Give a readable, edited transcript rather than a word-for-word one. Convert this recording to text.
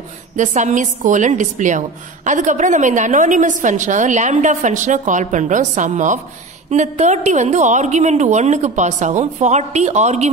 இந்த some is colon display ஆகும். அதுக்கப்புறம் நம்ம இந்த அனானிமஸ் ஃபங்க்ஷன், அதாவது லேம்டா ஃபங்க்ஷனை கால் பண்றோம். சம் ஆஃப் இந்த 30 வந்து ஆர்குமெண்ட் 1க்கு பாஸ் ஆகும், 40 ஆர்குமெண்ட்.